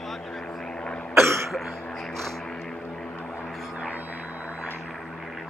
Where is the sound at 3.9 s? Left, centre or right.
Right.